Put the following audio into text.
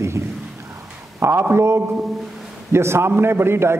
हैं। आप लोग ये सामने बड़ी।